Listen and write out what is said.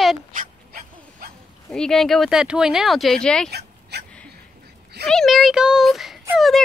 Where are you gonna go with that toy now, JJ? Hey, Marigold! Hello there,